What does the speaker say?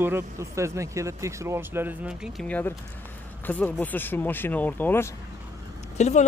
Ko'rib, ustangiz bilan kelib tekshirib olishlaringiz mumkin. Kimgadir qiziq bo'lsa shu mashina, o'rtoqlar. Telefon.